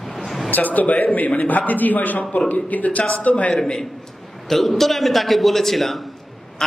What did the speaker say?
চাচাতো ভাইয়ের মেয়ে মানে ভাতিজি হয় সম্পর্কে, কিন্তু চাচাতো ভাইয়ের মেয়ে। তো উত্তরে আমি তাকে বলেছিলাম,